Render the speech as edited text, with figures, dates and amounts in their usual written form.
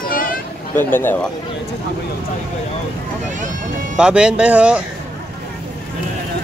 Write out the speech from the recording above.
เบนไปไหนวะ ปาเบนไปเถอะ。